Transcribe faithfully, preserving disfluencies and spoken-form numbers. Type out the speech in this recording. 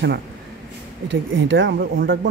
না, এটা এটা আমরা অন রাখবো।